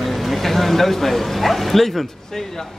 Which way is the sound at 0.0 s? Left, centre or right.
Centre.